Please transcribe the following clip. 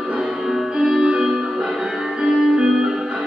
(no speech)